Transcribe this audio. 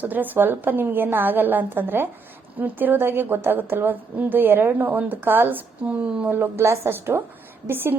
ಸ್ವಲ್ಪ ನಿಮ್ಗೇನು ಆಗಲ್ಲ ಅಂತಂದರೆ ತಿರುವುದಾಗೆ ಗೊತ್ತಾಗುತ್ತಲ್ವ, ಒಂದು ಕಾಲು ಗ್ಲಾಸಷ್ಟು ಬಿಸಿ.